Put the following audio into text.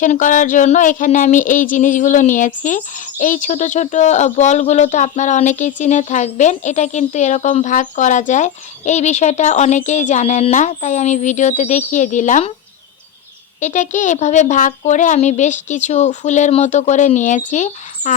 করার জন্য এখানে আমি এই জিনিসগুলো নিয়েছি। এই ছোট ছোট বলগুলো তো আপনারা অনেকেই চিনে থাকবেন, এটা কিন্তু এরকম ভাগ করা যায়। এই বিষয়টা অনেকেই জানেন না, তাই আমি ভিডিওতে দেখিয়ে দিলাম। এটাকে এভাবে ভাগ করে আমি বেশ কিছু ফুলের মতো করে নিয়েছি।